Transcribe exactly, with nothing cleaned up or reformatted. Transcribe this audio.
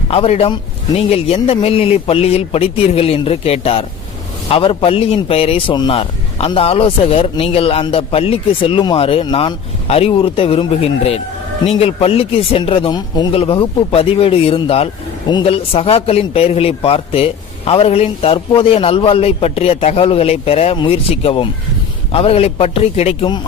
அவரிடம் நீங்கள் எந்த மேல்நிலைப் பள்ளியில் படித்தீர்கள் என்று கேட்டார். அவர் பள்ளியின் பெயரை சொன்னார். அந்த ஆலோசகர், நீங்கள் அந்த பள்ளிக்கு செல்லுமாறு நான் அறிவுறுத்த விரும்புகின்றேன். நீங்கள் பள்ளிக்கு சென்றதும் உங்கள் வகுப்பு பதிவேடு இருந்தால் உங்கள் சகாக்களின் பெயர்களை பார்த்து அவர்களின் தற்போதைய நல்வாழ்வை பற்றிய தகவல்களை பெற முயற்சிக்கவும். அவர்களை பற்றி கிடைக்கும்.